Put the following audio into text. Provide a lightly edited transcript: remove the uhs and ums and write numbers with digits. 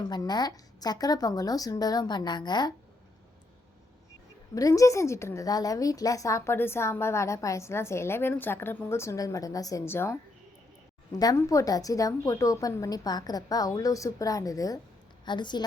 பண்ண சக்கரை பொங்கலும் சுண்டலும் பண்ணாங்க. பிரிஞ்சி செஞ்சுட்டு இருந்ததால் வீட்டில் சாப்பாடு, சாம்பார், வடை, பாயசம்லாம் செய்யலை. வெறும் சக்கரை பொங்கல், சுண்டல் மட்டும்தான் செஞ்சோம். தம் போட்டாச்சு. தம் போட்டு ஓப்பன் பண்ணி பார்க்குறப்ப அவ்வளோ சூப்பராக இருந்தது. அரிசிலாம்.